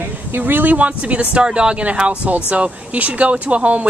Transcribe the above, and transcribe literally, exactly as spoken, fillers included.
He really wants to be the star dog in a household, so he should go to a home with